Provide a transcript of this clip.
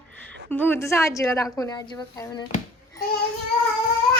भूत आजीला दाखवून, आजी बघ काय म्हणत.